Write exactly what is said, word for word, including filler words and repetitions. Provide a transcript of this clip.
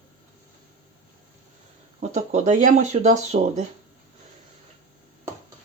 Отако, даємо сюди соди.